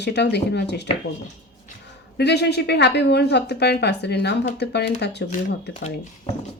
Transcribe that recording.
সেটাও দেখে নেওয়ার চেষ্টা করবো। রিলেশনশিপের হ্যাপি মোমেন্টস ভাবতে পারেন, পার্সনের নাম ভাবতে পারেন, তার ছবিও ভাবতে পারেন।